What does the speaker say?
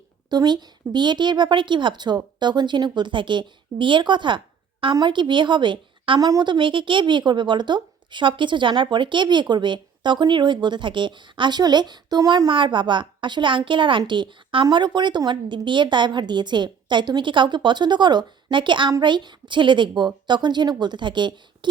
তুমি বিয়ে টিয়ের ব্যাপারে কি ভাবছো? তখন ঝিনুক বলতে থাকে, বিয়ের কথা? আমার কি বিয়ে হবে? আমার মতো মেয়েকে কে বিয়ে করবে বলো তো? সব কিছু জানার পরে কে বিয়ে করবে? তখনই রোহিত বলতে থাকে, আসলে তোমার মা আর বাবা, আসলে আঙ্কেল আর আন্টি আমার উপরে তোমার বিয়ের দায়ভার দিয়েছে, তাই তুমি কি কাউকে পছন্দ করো নাকি আমরাই ছেলে দেখব? তখন ঝিনুক বলতে থাকে, কি?